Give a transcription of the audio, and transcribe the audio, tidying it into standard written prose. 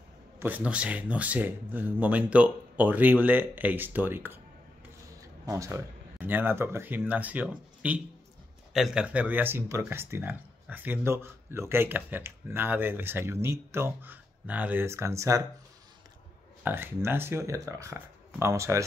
Pues no sé, no sé. Un momento horrible e histórico. Vamos a ver. Mañana toca gimnasio y el tercer día sin procrastinar, haciendo lo que hay que hacer. Nada de desayunito, nada de descansar. Al gimnasio y a trabajar. Vamos a ver.